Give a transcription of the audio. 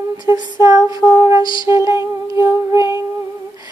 To sell for a shilling your ring.